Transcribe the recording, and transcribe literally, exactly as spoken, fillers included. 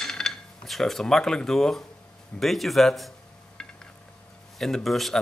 Het schuift er makkelijk door. Een beetje vet in de bus.